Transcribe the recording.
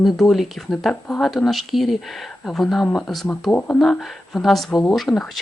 Недоліків не так багато на шкірі, вона зматована, вона зволожена, хоча.